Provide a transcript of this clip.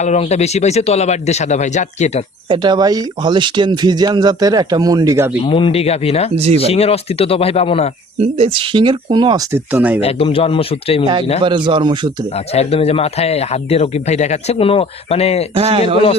কালো রংটা বেশি পাইছে, তলা বাট দিয়ে সাদা ভাই, জাত কি এটা? এটা ভাই হলস্টেইন ফিজিয়ান জাতের একটা মুন্ডি গাভী। মুন্ডি গাভী না? জি ভাই। সিংহের অস্তিত্ব তো ভাই পাবো না। সিংহের কোনো অস্তিত্ব নাই ভাই, একদম জন্মসূত্রেই মুন্ডি না? একবারে জন্মসূত্রে। আচ্ছা, একদম এই যে মাথায় হাত দিয়ে রকিব ভাই দেখাচ্ছে, কোনো মানে সিংহের কোনো।